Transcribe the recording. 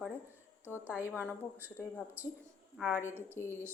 পারে, তো তাই বানাবো সেটাই ভাবছি। আর এদিকে ইলিশ।